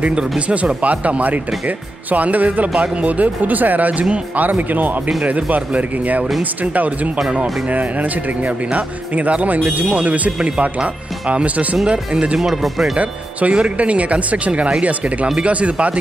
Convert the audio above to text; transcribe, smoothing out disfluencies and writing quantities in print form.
அப்படின்ற ஒரு பிஸ்னஸோட பார்ட்டாக மாறிட்டு இருக்கு. ஸோ அந்த விதத்தில் பார்க்கும்போது புதுசாக யாராவது ஜிம் ஆரம்பிக்கணும் அப்படின்ற எதிர்பார்ப்பில் இருக்கீங்க, ஒரு இன்ஸ்டண்ட்டாக ஒரு ஜிம் பண்ணணும் அப்படின்னு நினச்சிட்டு இருக்கீங்க அப்படின்னா நீங்கள் தாராளமாக இந்த ஜிம்மை வந்து விசிட் பண்ணி பார்க்கலாம். மிஸ்டர் சுந்தர் இந்த ஜிம்மோட ப்ரொப்ரேட்டர். ஸோ இவர்கிட்ட நீங்கள் கன்ஸ்ட்ரக்ஷனுக்கான ஐடியாஸ் கேட்டுக்கலாம். Because இது.